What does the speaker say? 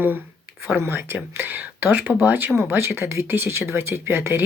форматі. Тож побачимо, бачите, 2025 рік.